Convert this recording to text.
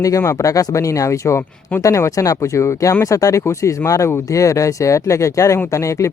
જિંદગીમાં પ્રકાશ બનીને આવી છો. હું તને વચન આપું છું કે હંમેશા તારી ખુશી જ મારું ધ્યેય રહેશે, એટલે કે ક્યારે હું તને એકલી.